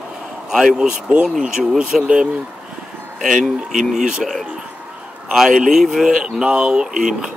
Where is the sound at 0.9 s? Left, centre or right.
Centre.